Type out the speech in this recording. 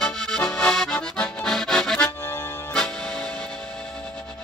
(no speech)